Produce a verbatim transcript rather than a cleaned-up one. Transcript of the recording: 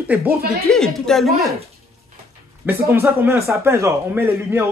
Tout est beau, tout est clean, tout est allumé. Mais c'est comme ça qu'on met un sapin, genre, on met les lumières.